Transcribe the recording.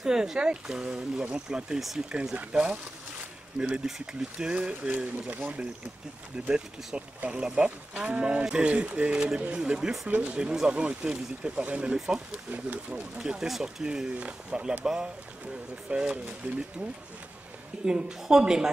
Que nous avons planté ici 15 hectares, mais les difficultés, et nous avons des petites bêtes qui sortent par là-bas, qui mangent et les buffles. Et nous avons été visités par un éléphant qui était sorti par là-bas pour faire demi-tour. Une problématique.